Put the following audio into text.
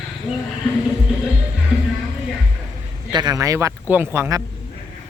แต่ข้างในวัดกว้างขวางครับ